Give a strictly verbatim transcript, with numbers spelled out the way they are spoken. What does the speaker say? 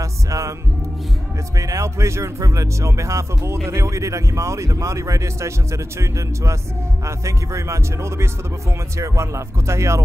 Us. Um, it's been our pleasure and privilege on behalf of all the Reo Irirangi Māori, the Māori radio stations that are tuned in to us. Uh, thank you very much and all the best for the performance here at One Love. Kotahi aroha.